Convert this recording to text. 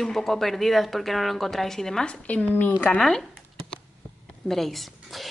Un poco perdidas porque no lo encontráis y demás, en mi canal veréis.